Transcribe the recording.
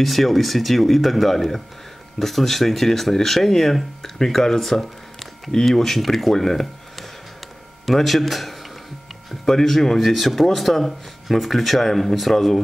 Висел и светил и так далее. Достаточно интересное решение, как мне кажется, и очень прикольное. Значит, по режимам здесь все просто. Мы включаем, он сразу.